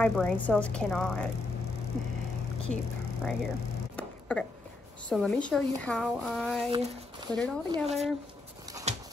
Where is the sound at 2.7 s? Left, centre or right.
Centre.